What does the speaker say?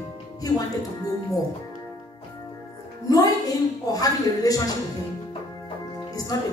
He wanted to know more. Knowing him or having a relationship with him is not a